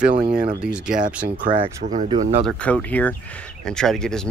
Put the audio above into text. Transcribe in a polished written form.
Filling in of these gaps and cracks. We're going to do another coat here and try to get as